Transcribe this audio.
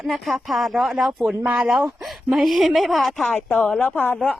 นะคะ พาเลาะแล้วฝนมาแล้ว ไม่พาถ่ายต่อแล้วพาเลาะ